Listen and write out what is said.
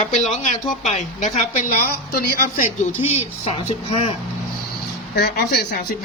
เป็นล้องานทั่วไปนะครับ เป็นล้อตัวนี้ออฟเซ็ตอยู่ที่ 35นะครับออฟเซ็ต